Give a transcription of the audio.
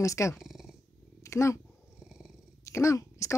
Let's go. Come on. Come on. Let's go.